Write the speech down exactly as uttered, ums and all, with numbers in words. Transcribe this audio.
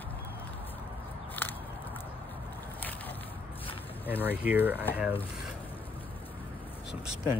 And right here I have some spinach.